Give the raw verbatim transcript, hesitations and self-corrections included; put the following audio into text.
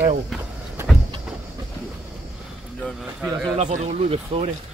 Buongiorno, ciao. Solo una foto con lui, per favore.